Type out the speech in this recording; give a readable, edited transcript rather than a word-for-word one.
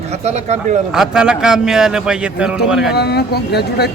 हाताला काम मिळालं. हाताला काम मिळालं पाहिजे तरुण वर्गाने. ग्रॅज्युएट आहेत.